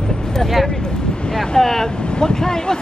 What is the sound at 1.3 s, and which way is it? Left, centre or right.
Speech, centre.